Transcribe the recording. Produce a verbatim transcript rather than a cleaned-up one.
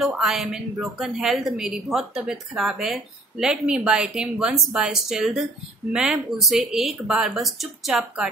I am in broken health, मेरी बहुत तबीयत खराब है। Let me bite him once by stealth, मैं उसे एक बार बस चुपचाप काट।